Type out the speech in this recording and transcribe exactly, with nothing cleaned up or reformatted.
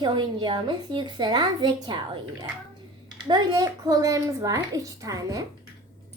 Oyuncağımız yükselen zeka oyuncağı. Böyle kollarımız var. Üç tane.